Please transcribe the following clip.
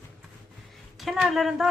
Kenarlarında